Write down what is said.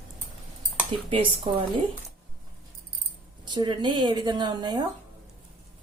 తిప్పేసుకోవాలి. చూడండి ఏ విధంగా ఉన్నాయో.